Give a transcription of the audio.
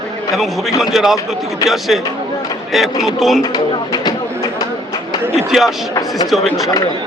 এবং হবিগঞ্জের রাজনৈতিক ইতিহাসে এক নতুন ইতিহাস সৃষ্টি হবে ইনশাআল্লাহ।